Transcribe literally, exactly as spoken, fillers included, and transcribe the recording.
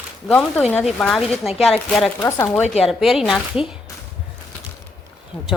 ગમતુંય નથી, પણ આવી રીતના ક્યારેક ક્યારેક પ્રસંગ હોય ત્યારે પહેરી નાખી. જો.